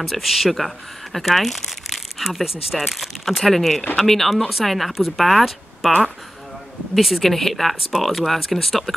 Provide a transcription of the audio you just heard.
Of sugar, okay? Have this instead. I'm telling you, I mean, I'm not saying that apples are bad, but this is going to hit that spot as well. It's going to stop the